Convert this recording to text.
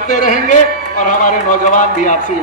रहेंगे और हमारे नौजवान भी आपसे।